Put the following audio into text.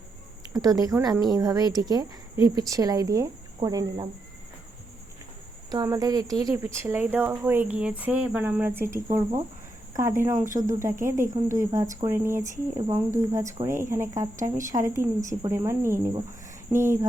তো দেখুন আমি এইভাবে এটিকে রিপিট সেলাই দিয়ে করে নিলাম। তো আমাদের এটি রিপিট সেলাই দেওয়া হয়ে গিয়েছে। এবার আমরা যেটি করব, কাঁধের অংশ দুটাকে দেখুন দুই ভাঁজ করে নিয়েছি এবং দুই ভাঁজ করে এখানে কাঁধটা আমি 3.5 ইঞ্চি পরিমাণ নিয়ে নিব। নিয়ে এইভাবে।